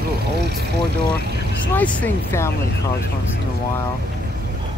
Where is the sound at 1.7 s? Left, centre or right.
Centre.